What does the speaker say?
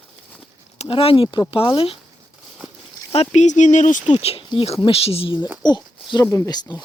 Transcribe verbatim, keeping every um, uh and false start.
Ранні пропали, а пізні не ростуть, їх миші з'їли. О, зробимо висновок.